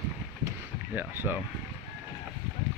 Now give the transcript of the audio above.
Yeah, so.